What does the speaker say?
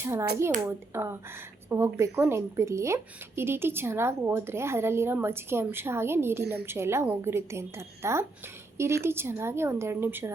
ಚೆನ್ನಾಗಿ ಹೋಗಬೇಕು, ನೆನಪಿರಲಿ. ಈ ರೀತಿ ಚೆನ್ನಾಗಿ ಹೋದರೆ ಅದರಲ್ಲಿರೋ ಮಜ್ಜಿಗೆ ಅಂಶ ಹಾಗೆ ನೀರಿನ ಅಂಶ ಎಲ್ಲ ಹೋಗಿರುತ್ತೆ ಅಂತ ಅರ್ಥ. ಈ ರೀತಿ ಚೆನ್ನಾಗಿ ಒಂದೆರಡು ನಿಮಿಷ.